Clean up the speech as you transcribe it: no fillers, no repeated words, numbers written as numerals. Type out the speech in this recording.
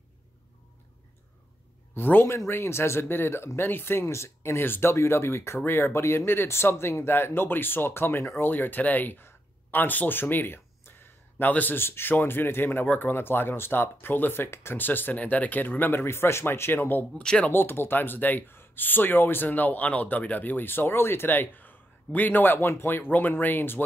Roman Reigns has admitted many things in his WWE career, but he admitted something that nobody saw coming earlier today on social media. Now, this is Sean's View Entertainment. I work around the clock and don't stop. Prolific, consistent, and dedicated. Remember to refresh my channel multiple times a day so you're always in the know on all WWE. So earlier today, we know at one point Roman Reigns was